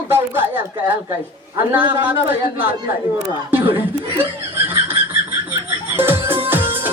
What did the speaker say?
Uga, uga, yalka, yalka. Anna, mata yan, mata.